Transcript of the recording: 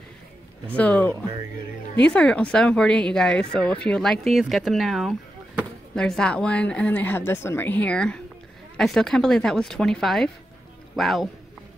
So very good either. These are $7.48, you guys. So if you like these, get them now. There's that one, and then they have this one right here. I still can't believe that was 25. Wow.